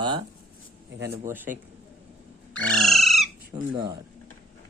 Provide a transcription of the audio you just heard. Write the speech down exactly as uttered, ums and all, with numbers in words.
এখানে বসে, সুন্দর।